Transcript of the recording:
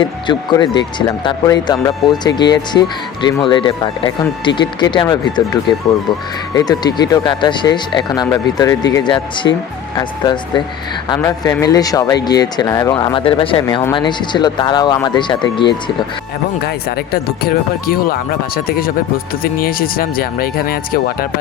চুপ করে দেখছিলাম। তারপরেই তো আমরা পৌঁছে গিয়েছি dream holiday park. এখন টিকিট কেটে আমরা ভিতর ঢুকে পড়ব। এই তো টিকিটও কাটা শেষ, এখন আমরা ভিতরের দিকে যাচ্ছি আস্তে আস্তে। আমরা ফ্যামিলি সবাই গিয়েছিলাম এবং আমাদের বাসায় মেহমান এসেছিল, তারাও আমাদের সাথে গিয়েছিল। এবং গাইস, আরেকটা দুঃখের ব্যাপার কি হলো, আমরা বাসা থেকে সবাই প্রস্তুতি নিয়ে এসেছিলাম যে আমরা এখানে আজকে ওয়াটার পার্ক।